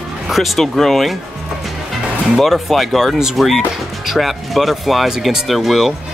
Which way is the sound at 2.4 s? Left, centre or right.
Centre.